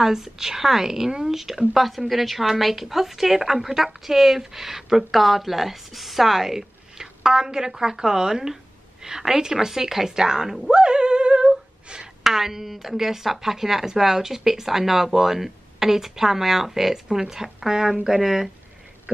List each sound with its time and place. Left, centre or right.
0.0 s a woman's voice: centre
10.7 s a sound: right
12.2 s a woman's voice: centre